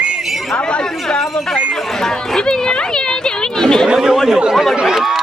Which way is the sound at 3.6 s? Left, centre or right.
Centre.